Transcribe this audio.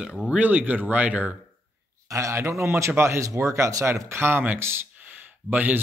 A really good writer. I don't know much about his work outside of comics, but his